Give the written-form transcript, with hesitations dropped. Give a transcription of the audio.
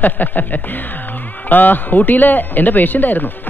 ഊട്ടിയിലെ എന്റെ പേഷ്യന്റ് ആയിരുന്നു.